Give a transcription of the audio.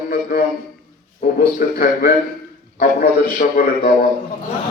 উপস্থিত থাকবেন। আপনাদের সকলের দাওয়াত।